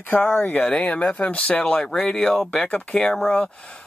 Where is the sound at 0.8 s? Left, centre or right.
Left.